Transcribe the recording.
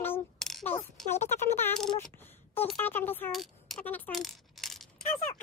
Main base. Now you pick up from the dash, you move, you start from this hole to the next one. Also,